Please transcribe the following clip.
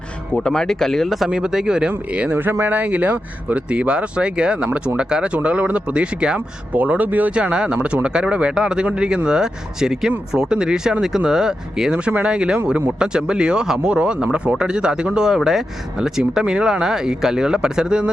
കൂട്ടമായിട്ട് ഈ കല്ലുകളുടെ സമീപത്തേക്ക് വരും. ഏത് നിമിഷം വേണമെങ്കിലും ഒരു തീപാറ സ്ട്രൈക്ക് നമ്മുടെ ചൂണ്ടക്കാരുടെ ചൂണ്ടകൾ ഇവിടുന്ന് പ്രതീക്ഷിക്കാം. പോളോട് ഉപയോഗിച്ചാണ് നമ്മുടെ ചൂണ്ടക്കാരിവിടെ വേട്ട നടത്തിക്കൊണ്ടിരിക്കുന്നത്. ശരിക്കും ഫ്ലോട്ട് നിരീക്ഷിച്ചാണ് നിൽക്കുന്നത്. ഏത് നിമിഷം വേണമെങ്കിലും ഒരു മുട്ടൻ ചെമ്പല്ലിയോ ഹമൂറോ നമ്മുടെ ഫ്ലോട്ട് അടിച്ച് താത്തിക്കൊണ്ട് പോകാം. ഇവിടെ നല്ല ചിമിട്ട മീനുകളാണ് ഈ കല്ലുകളുടെ പരിസരത്ത് നിന്ന്.